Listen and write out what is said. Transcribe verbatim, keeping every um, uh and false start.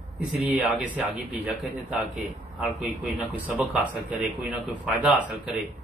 इसलिए आगे से आगे भेजा करें ताकि हर कोई कोई ना कोई सबक हासिल करे, कोई ना कोई फ़ायदा हासिल करे।